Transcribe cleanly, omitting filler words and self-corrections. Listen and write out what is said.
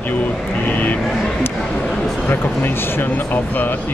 You the recognition of